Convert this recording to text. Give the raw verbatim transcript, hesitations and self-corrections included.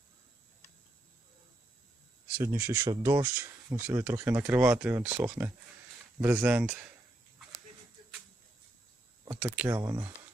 Сьогодні ще йшов дощ, мусили трохи накривати, от сохне брезент. Отаке воно.